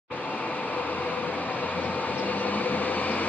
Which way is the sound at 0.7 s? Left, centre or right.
Left.